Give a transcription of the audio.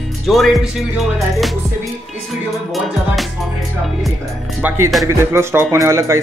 जो रेट पिछली वीडियो में बताए थे उससे भी इस वीडियो में बहुत ज्यादा डिस्काउंट रेट पे आपके लिए लेकर आए हैं। बाकी इधर भी देख लो स्टॉक होने वाला कई।